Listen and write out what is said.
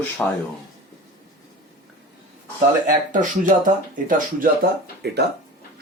সায়ন। তাহলে একটা সুজাতা, এটা সুজাতা, এটা।